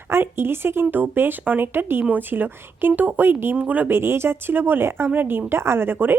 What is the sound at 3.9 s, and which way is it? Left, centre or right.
Speech, right.